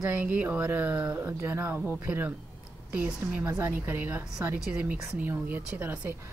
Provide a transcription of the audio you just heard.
जाएंगी और जो है ना वो फिर टेस्ट में मज़ा नहीं करेगा, सारी चीज़ें मिक्स नहीं होंगी अच्छी तरह से।